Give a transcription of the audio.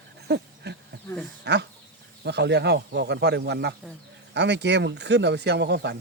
เอ้า มาเขาเรียกเฮาบอกกันพ่อได้มวนเนาะ เอาไม่เกมขึ้นเอาไปเสี่ยงว่าความฝัน